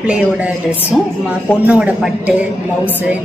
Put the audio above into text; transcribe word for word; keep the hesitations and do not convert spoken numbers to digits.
மாப்பிள்ளையோட ட்ரெஸ்ஸும் பொண்ணோட பட்டு ப்ளவுஸு.